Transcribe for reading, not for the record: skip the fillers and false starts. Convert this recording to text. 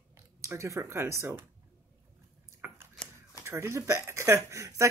A different kind of soap. I traded it back. It's like